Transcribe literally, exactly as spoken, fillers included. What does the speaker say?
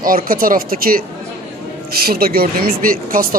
Arka taraftaki şurada gördüğümüz bir kas.